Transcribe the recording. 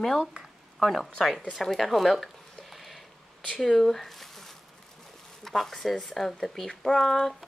Milk. Oh no, sorry, this time we got whole milk. 2 boxes of the beef broth.